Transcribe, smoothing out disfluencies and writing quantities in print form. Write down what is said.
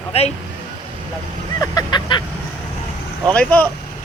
Okay? Okay po.